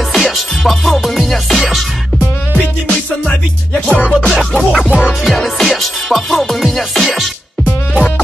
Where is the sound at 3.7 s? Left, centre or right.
Left.